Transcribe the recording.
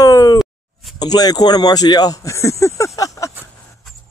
I'm playing corner marshal, y'all.